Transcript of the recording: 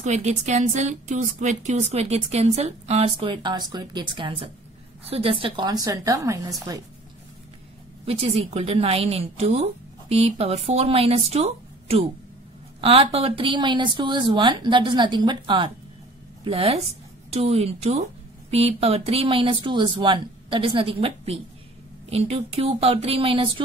Square gets cancelled, q squared q squared gets cancelled, r squared r squared gets cancelled. So just a constant term minus 5, which is equal to 9 into p power 4 minus 2, 2. R power 3 minus 2 is 1, that is nothing but r, plus 2 into p power 3 minus 2 is 1, that is nothing but p, into q power 3 minus 2.